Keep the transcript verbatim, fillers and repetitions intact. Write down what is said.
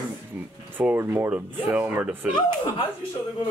Forward more to film or to food? How's your shoulder gonna